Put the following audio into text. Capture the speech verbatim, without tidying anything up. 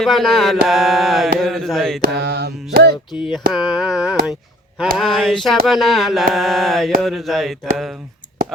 বানালায়র যাইতাম সখী high high সাবানালায়র যাইতাম।